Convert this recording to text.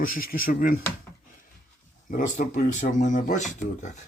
Трошечки, щоб він розтопився в мене, бачите, отак.